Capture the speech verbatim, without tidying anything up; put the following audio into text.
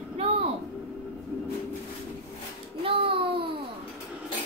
No. No.